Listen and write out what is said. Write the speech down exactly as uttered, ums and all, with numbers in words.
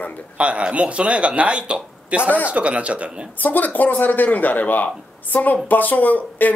なんで。はいはい、もうその部屋がないと。で、更地とかになっちゃったのね。そこで殺されてるんであれば、その場所へ。